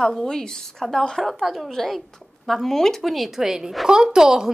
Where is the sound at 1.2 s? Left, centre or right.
Centre.